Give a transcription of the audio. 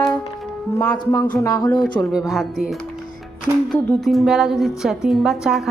মাছ মাংস না হলেও চলবে ভাত দিয়ে, কিন্তু দু তিন বেলা যদি তিনবার চা।